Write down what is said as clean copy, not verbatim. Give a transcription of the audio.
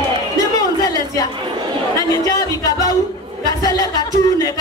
Nĩmũnzelesya. Na nyie ndyavika vau, kasele katune.